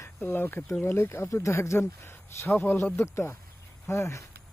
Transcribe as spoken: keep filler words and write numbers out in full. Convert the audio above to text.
লাউ ক্ষেতের মালিক, আপনি তো একজন সফল উদ্যোক্তা। হ্যাঁ।